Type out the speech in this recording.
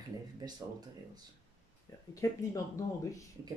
Leven best wel op de rails. Ja, ik heb niemand nodig. Ik heb